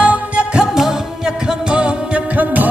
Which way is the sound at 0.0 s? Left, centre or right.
Right.